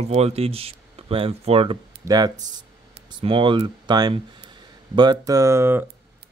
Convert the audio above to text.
Voltage for that small time, but.